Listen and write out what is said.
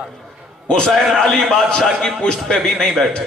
हुसैन अली बादशाह की पुश्त पे भी नहीं बैठे।